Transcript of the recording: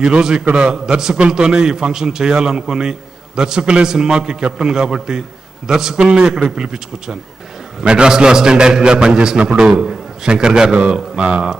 ఈరోజు ఇక్కడ దర్శకులతోనే ఈ ఫంక్షన్ చేయాలనుకుని, దర్శకులే సినిమాకి కెప్టెన్ కాబట్టి దర్శకుల్ని ఇక్కడికి పిలిపించుకొచ్చాను. మద్రాస్లో అసిస్టెంట్ డైరెక్టర్గా పనిచేసినప్పుడు శంకర్ గారు మా